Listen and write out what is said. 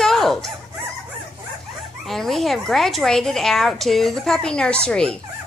Old. And we have graduated out to the puppy nursery.